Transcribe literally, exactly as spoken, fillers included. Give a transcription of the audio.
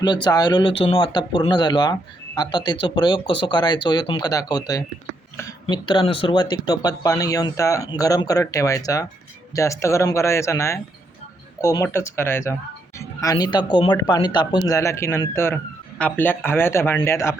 आपलो चाळलेलो चुनो आता पूर्ण झालो हा. आता तेचो प्रयोग कसो करायचो ह्यो तुमका दाखवतय. मित्रांनो, सुरुवातीक टोपात पाणी घेऊन ता गरम करत ठेवायचा. जास्त गरम करायचा नाही, कोमटच करायचा. आणि ता कोमट पाणी तापून झाला की नंतर आपल्याक हव्या त्या भांड्यात.